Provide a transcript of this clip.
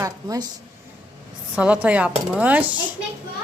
Kızartmış. Salata yapmış. Ekmek var.